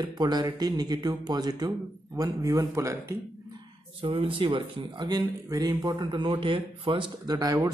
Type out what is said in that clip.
Polarity negative positive 1 V1 polarity. So we will see working. Again, very important to note here, first the diode.